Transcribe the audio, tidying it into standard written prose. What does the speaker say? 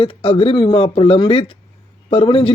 अग्रिम विमा प्रलंबित. परभणी.